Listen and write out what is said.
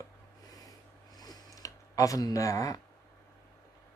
Other than that,